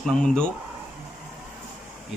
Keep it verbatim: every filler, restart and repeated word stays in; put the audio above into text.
Ng mundo.